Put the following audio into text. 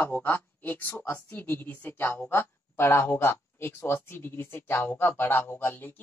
होगा, 180 डिग्री से क्या होगा, बड़ा होगा, 180 डिग्री से क्या होगा, बड़ा होगा। लेकिन।